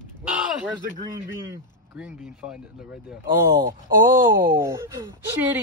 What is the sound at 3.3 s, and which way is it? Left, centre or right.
Speech, right.